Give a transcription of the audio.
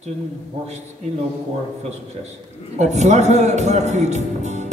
Ten Horst Inloopkoor, veel succes. Op vlaggen Margriet.